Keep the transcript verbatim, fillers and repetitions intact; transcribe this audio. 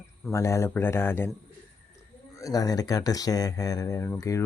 Malayalapuzha Rajan, Kanjirakkattu Sekharan, Keezhoor.